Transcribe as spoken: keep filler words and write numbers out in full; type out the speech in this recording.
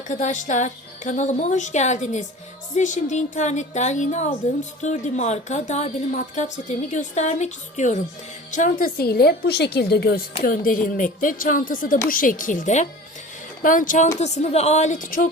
Arkadaşlar, kanalıma hoş geldiniz. Size şimdi internetten yeni aldığım Sturdy marka darbeli matkap setini göstermek istiyorum. Çantası ile bu şekilde gö- gönderilmekte. Çantası da bu şekilde. Ben çantasını ve aleti çok